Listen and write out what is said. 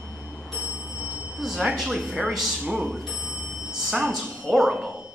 This is actually very smooth. It sounds horrible.